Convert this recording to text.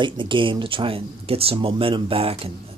Late in the game to try and get some momentum back and